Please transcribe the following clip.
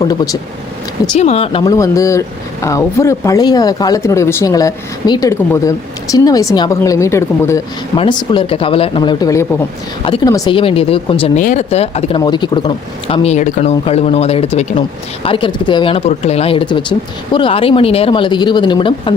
கொண்டு போச்சு. நிச்சயமாக நம்மளும் வந்து ஒவ்வொரு பழைய காலத்தினுடைய விஷயங்களை மீட்டெடுக்கும்போது, சின்ன வயசு ஞாபகங்களை மீட்டெடுக்கும்போது மனசுக்குள்ளே இருக்க கவலை நம்மளை விட்டு வெளியே போகும். அதுக்கு நம்ம செய்ய வேண்டியது கொஞ்சம் நேரத்தை அதுக்கு நம்ம ஒதுக்கி கொடுக்கணும். அம்மியை எடுக்கணும், கழுவணும், அதை எடுத்து வைக்கணும். அரைக்கிறதுக்கு தேவையான பொருட்களை எல்லாம் எடுத்து வச்சு ஒரு அரை மணி நேரம் அல்லது 20 நிமிடம் அந்த